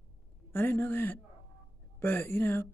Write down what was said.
I didn't know that. But, you know,